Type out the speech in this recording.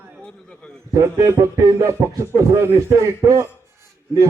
ಶ್ರದ್ಧೆ ಭಕ್ತಿಯಿಂದ ಪಕ್ಷಕ್ಕೋಸ್ಕರ ನಿಷ್ಠೆ ಇಟ್ಟು ನೀವು.